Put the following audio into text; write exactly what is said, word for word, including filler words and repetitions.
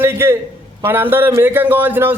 మనందరం ఏకం కావాల్సిన అవసరం.